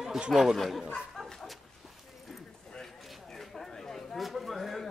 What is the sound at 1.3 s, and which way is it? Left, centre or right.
Dog, centre.